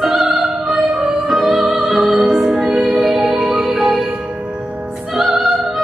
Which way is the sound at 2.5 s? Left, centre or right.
Right.